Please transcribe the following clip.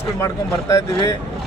ಮಾಡ್ಕೊಂಡು ಬರ್ತಾ ಇದ್ದೀವಿ.